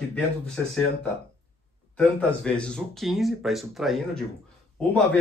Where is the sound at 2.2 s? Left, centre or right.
Centre.